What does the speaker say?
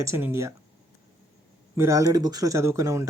In India. మీరు already బుక్స్లో చదువుకునే ఉంటారు.